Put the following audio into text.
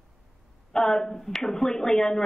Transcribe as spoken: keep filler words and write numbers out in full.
Uh, completely unrelated.